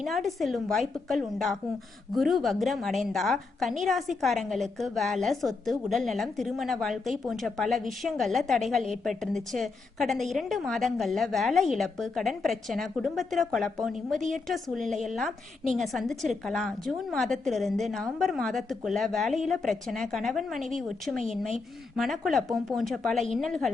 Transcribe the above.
வெளிநாடு செல்லும் வாய்ப்புகள் உண்டாகும். குரு வக்ரம் அடைந்தா கன்னிராசிக்காரங்களுக்கு வேலை, சொத்து, உடல்நலம், திருமண வாழ்க்கை போன்ற பல விஷயங்கள்ல தடைகள் ஏற்பட்டிருந்துச்சு. கடந்த 2 மாதங்கள்ல வேலை இழப்பு, கடன் பிரச்சனை, குடும்பத்துல குழப்பம், நிம்மதியற்ற சூழ்நிலையெல்லாம் நீங்க சந்திச்சிருக்கலாம். ஜூன் மாதத்திலிருந்து நவம்பர் மாதத்துக்குள்ள வேலையில பிரச்சனை, கணவன் மனைவி ஒற்றுமையின்மை, மனக்குழப்பம் போன்ற பல இன்னல்கள்.